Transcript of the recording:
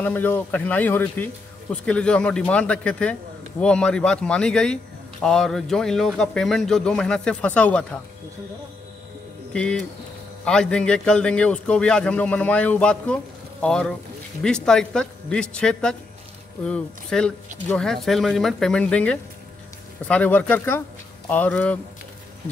में जो कठिनाई हो रही थी उसके लिए जो हम लोग डिमांड रखे थे वो हमारी बात मानी गई। और जो इन लोगों का पेमेंट जो 2 महीना से फंसा हुआ था कि आज देंगे कल देंगे, उसको भी आज हम लोग मनवाए हुए बात को। और 20 तारीख तक, 20/6 तक सेल जो है cell management payment देंगे सारे वर्कर का। और।